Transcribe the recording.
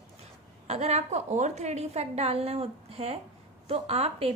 अगर आपको और 3D effect डालना है तो आप पेपर।